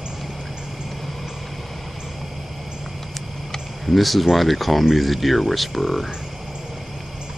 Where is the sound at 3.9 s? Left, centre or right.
Centre.